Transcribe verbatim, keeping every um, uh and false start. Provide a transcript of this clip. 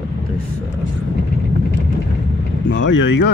됐어. 뭐 여기가.